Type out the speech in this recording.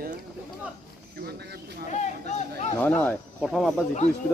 নহয়, নহয়, প্ৰথম আপোনাৰ যিটো স্পীডত।